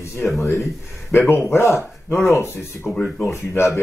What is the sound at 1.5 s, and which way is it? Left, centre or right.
Speech, left.